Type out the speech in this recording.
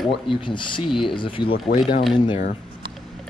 What you can see is if you look way down in there,